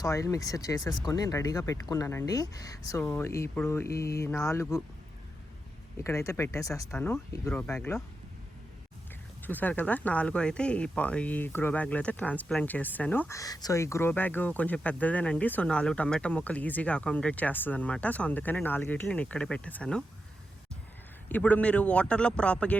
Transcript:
Soil mixture చేసేసుకొని నేను రెడీగా పెట్టుకున్నానండి. సో ఇప్పుడు ఈ 4 ఇక్కడైతే పెట్టేసేస్తాను ఈ గ్రో బ్యాగ్లో. చూసారు కదా, 4 అయితే ఈ గ్రో బ్యాగ్లో అయితే ట్రాన్స్ప్లాంట్ చేస్తాను. సో ఈ గ్రో బ్యాగ్ కొంచెం పెద్దదేనండి. సో 4 టమాటో మొక్కలు ఈజీగా అకామిడేట్ చేస్తుంది అనమాట. సో అందుకనే 4 నేను ఇక్కడే పెట్టేశాను. ఇప్పుడు మీరు వాటర్లో ప్రాపగేట్